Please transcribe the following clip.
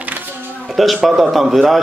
Też pada tam wyraźnie.